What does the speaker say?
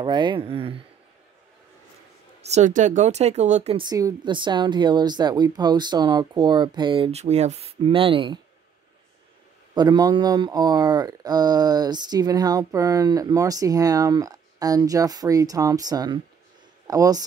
Right? So go take a look and see the sound healers that we post on our Quora page. We have many. But among them are Stephen Halpern, Marcy Ham, and Jeffrey Thompson.